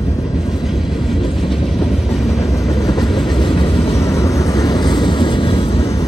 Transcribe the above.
(no speech)